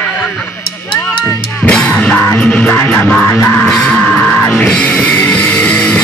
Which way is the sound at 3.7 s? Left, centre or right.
Centre.